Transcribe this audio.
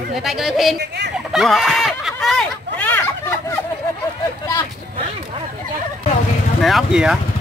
Người ta coi phim. Đúng không? Này ốc gì vậy?